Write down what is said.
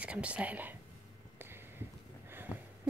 Come to say hello.